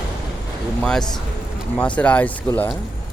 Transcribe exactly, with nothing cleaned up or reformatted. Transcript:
এই মাছ, মাছের আইসগুলা।